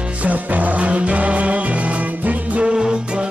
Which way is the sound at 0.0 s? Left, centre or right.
Right.